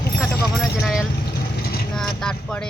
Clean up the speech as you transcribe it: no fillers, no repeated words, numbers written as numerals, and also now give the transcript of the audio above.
বিখ্যাত governor general, তারপরে।